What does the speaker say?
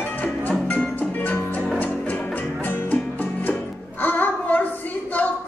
Amorcito.